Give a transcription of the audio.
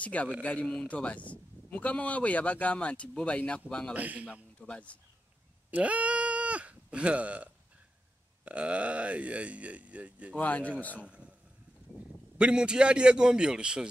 Gaabwe gali mu ntobazi. Mukama waabwe yabagamba nti bo balina kubanga bazimba mu ntobazi. Wangi musumba. Buli muntu yali egombye olusozi.